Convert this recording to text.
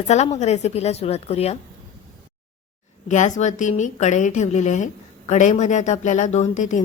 चला मग रेसिपीला सुरुवात करूया. गॅसवरती मी कढई ठेवलेली आहे. कढईमध्ये आता आपल्याला 2 ते 3